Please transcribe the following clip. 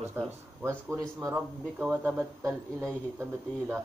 واذكر اسم ربك وتبتل إليه تبتيلا.